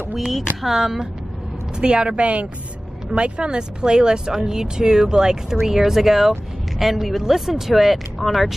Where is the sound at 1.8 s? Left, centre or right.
Right.